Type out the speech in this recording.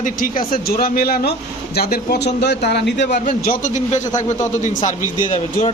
ঠিক আছে, জোড়া মেলানো, যাদের পছন্দ হয় তারা নিতে পারবেন। যতদিন বেঁচে থাকবে ততদিন সার্ভিস দিয়ে যাবে জোড়া।